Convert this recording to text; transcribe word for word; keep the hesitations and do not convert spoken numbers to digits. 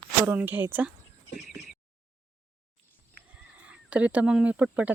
करून घ्यायचा. तर इथं मग मी पटपट.